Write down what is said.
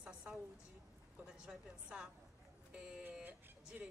Saúde, quando a gente vai pensar direito.